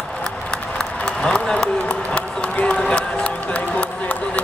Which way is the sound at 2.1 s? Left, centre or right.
Centre.